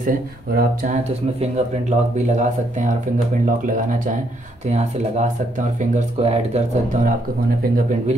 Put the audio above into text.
और आप चाहें तो इसमें फिंगरप्रिंट लॉक भी लगा सकते हैं, और फिंगरप्रिंट लॉक लगाना चाहें तो यहाँ से लगा सकते हैं और फिंगर्स को ऐड कर सकते हैं और आपके फ़ोन में फिंगरप्रिंट भी।